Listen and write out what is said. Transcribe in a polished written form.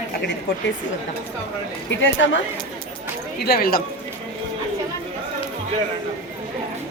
అక్కడ ఇది కొట్టేసి వద్దాం. ఇటు వెళ్తామా? ఇట్లా వెళ్దాం.